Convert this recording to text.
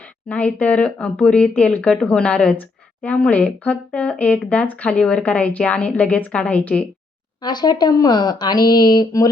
नाहीतर पुरी तेलकट होणारच. त्यामुळे फक्त एकदाच खालीवर करायची आणि लगेच काढायची. अशा टम्म आणि.